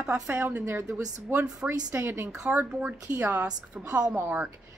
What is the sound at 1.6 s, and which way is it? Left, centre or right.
Speech, right.